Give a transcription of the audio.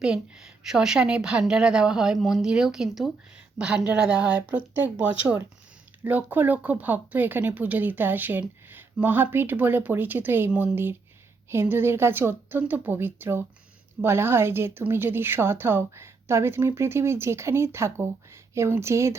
শ্মশানে ভান্ডারা দেওয়া হয়, মন্দিরেও কিন্তু ভান্ডারা দেওয়া হয়। প্রত্যেক বছর লক্ষ লক্ষ ভক্ত এখানে পুজো দিতে আসেন। মহাপীঠ বলে পরিচিত এই মন্দির হিন্দুদের কাছে অত্যন্ত পবিত্র। বলা হয় যে তুমি যদি সৎ হও তবে তুমি পৃথিবীর যেখানেই থাকো এবং যে।